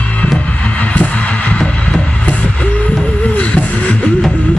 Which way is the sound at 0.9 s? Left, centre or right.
Left.